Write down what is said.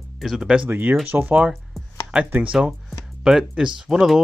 Is it the best of the year so far? I think so. But it's one of those.